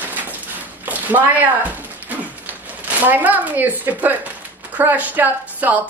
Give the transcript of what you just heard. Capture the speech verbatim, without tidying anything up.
My, uh, my mom used to put crushed up salt.